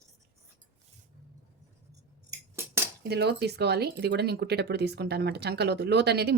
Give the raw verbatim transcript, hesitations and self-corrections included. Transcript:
ఇది లోతు తీసుకోవాలి. ఇది కూడా నేను కుట్టేటప్పుడు తీసుకుంటాను అనమాట. చంక లోతు, లోతు అనేది.